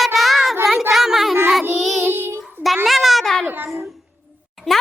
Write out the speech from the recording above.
గణితమైనది. ధన్యవాదాలు.